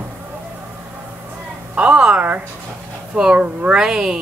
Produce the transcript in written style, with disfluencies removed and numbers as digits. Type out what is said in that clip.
R for rain.